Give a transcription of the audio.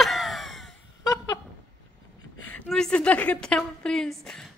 Nu știu dacă te-am prins.